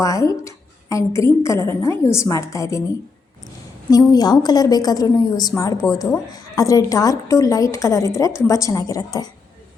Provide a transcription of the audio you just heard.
White and green ಕಲರನ್ನು use ಮಾಡ್ತಾಯಿದ್ದೀನಿ. ನೀವು ಯಾವ ಕಲರ್ ಬೇಕಾದ್ರೂ ಯೂಸ್ ಮಾಡ್ಬೋದು, ಆದರೆ dark to light colour ಇದ್ದರೆ ತುಂಬ ಚೆನ್ನಾಗಿರುತ್ತೆ.